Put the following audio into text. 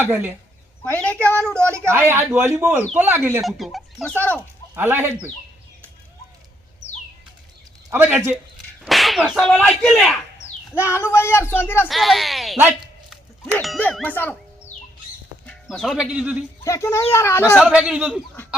લાગે લે. ભાઈ નહીં કહેવાનું, ડોલી કહેવાનું. આ ડોલી બહુ હલકો લાગે લે તું તો. મસાલો. હાલા હેડ ભાઈ, હવે કે છે મસાલો લાગ કે લે. લે આલુ ભાઈ યાર, શાંતિ રાખ ભાઈ. લાય. લે લે મસાલો. મસાલો ફેંકી દીધો તી. ફેંકી નહીં યાર, આલુ. મસાલો ફેંકી દીધો તું.